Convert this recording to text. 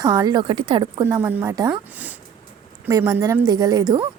కాళ్ళు ఒకటి తడుపుకున్నాం అనమాట. మేమందరం దిగలేదు.